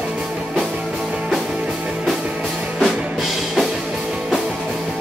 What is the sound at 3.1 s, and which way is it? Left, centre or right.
Music, centre.